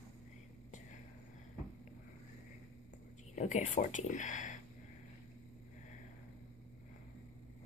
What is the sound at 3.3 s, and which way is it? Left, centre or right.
Speech, left.